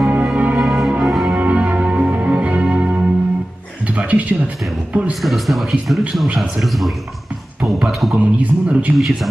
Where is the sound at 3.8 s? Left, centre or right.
Right.